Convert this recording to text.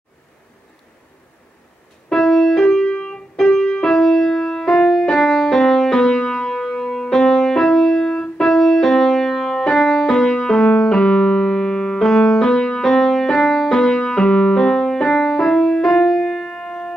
(no speech)